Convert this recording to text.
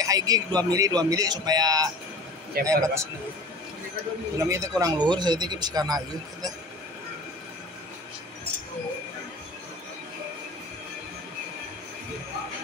High gig 2 mili 2 mili supaya kayak batas. Namanya itu kurang luhur saeutik bisa kana ieu kita.